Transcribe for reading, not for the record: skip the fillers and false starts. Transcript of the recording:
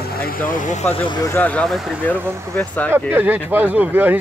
Então eu vou fazer o meu já já, mas primeiro vamos conversar aqui. É porque a gente faz o a gente.